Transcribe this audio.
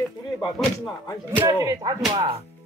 둘이 맞추면 안 힘들어. 누나 집에 자주 와.